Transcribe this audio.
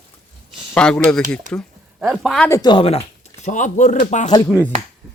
পাগুলো দেখি একটু। আর পা দেখতে হবে না, সব গরুর পা খালি খুলেছি।